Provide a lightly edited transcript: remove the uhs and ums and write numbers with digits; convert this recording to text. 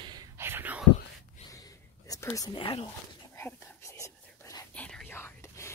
I don't know this person at all. Never had a conversation with her, but I'm in her yard.